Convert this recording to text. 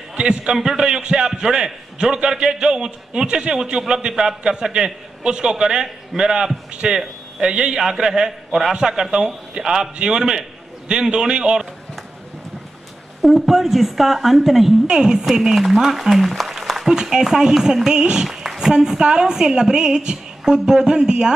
कि इस कंप्यूटर युग से आप जुड़ें, जुड़ करके जो ऊंचे से ऊंची उपलब्धि प्राप्त कर सकें उसको करें। मेरा आपसे यही आग्रह है और आशा करता हूं कि आप जीवन में दिन दूनी और ऊपर जिसका अंत नहीं, हिस्से में माँ आई। कुछ ऐसा ही संदेश संस्कारों से लबरेज उद्बोधन दिया।